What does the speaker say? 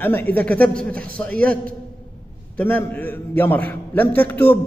أما إذا كتبت إحصائيات تمام يا مرحبا، لم تكتب.